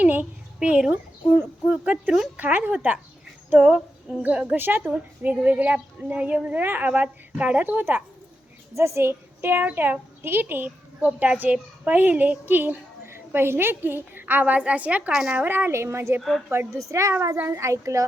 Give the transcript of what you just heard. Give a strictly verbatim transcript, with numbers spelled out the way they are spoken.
पेरू कु कु कतरून खात होता. तो घ घशातून वेगवेगळ्या वेगवेगळ्या आवाज काढत होता, जसे ट्याव ट्याव, टी टी. पोपटाचे पहिले की पहिले की आवाज अशा कानावर आले म्हणजे पोपट दुसऱ्या आवाजात ऐकलं.